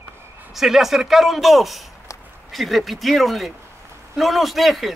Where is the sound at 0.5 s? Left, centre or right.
Centre.